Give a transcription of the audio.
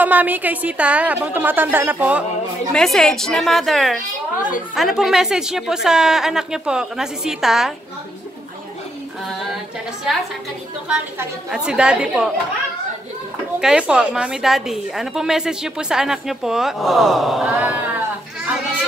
Mami, kay Sita, habang tumatanda na po. Message na mother. Ano pong message niyo po sa anak niyo po, na si Sita? Tiyaga siya, saan ka dito ka? Halika rito. At si Daddy po. Kayo po, Mami, Daddy. Ano pong message niyo po sa anak niyo po? Ang